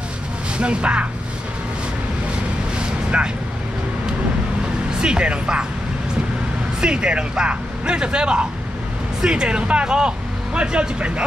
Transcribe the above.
200，来，四块200，四块200，你食这无？四块200块，我只要一遍就。